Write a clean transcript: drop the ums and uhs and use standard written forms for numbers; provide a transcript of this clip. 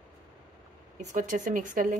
इसको अच्छे से मिक्स कर लेंगे।